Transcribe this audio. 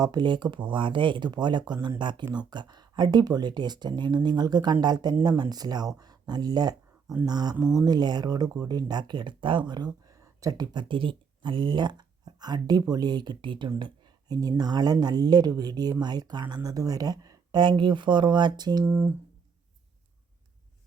ഷോപ്പിലേക്ക് പോവാതെ ഇതുപോലൊക്കെ ഒന്ന് ഉണ്ടാക്കി നോക്കുക. അടിപൊളി ടേസ്റ്റ് തന്നെയാണ്. നിങ്ങൾക്ക് കണ്ടാൽ തന്നെ മനസ്സിലാവും. നല്ല 3 ലെയറോട് കൂടി ഉണ്ടാക്കിയെടുത്ത ഒരു ചട്ടിപ്പത്തിരി നല്ല അടിപൊളിയായി കിട്ടിയിട്ടുണ്ട്. ഇനി നാളെ നല്ലൊരു വീഡിയോയുമായി കാണുന്നത് വരെ thank you for watching.